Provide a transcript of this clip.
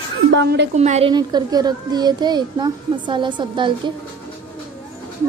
बांगड़े को मैरिनेट करके रख दिए थे, इतना मसाला सब डाल के।